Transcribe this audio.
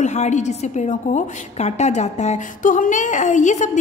कुल्हाड़ी जिससे पेड़ों को काटा जाता है। तो हमने ये सब।